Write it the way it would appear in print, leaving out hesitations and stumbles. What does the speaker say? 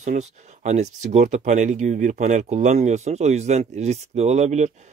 Hani sigorta paneli gibi bir panel kullanmıyorsunuz. O yüzden riskli olabilir.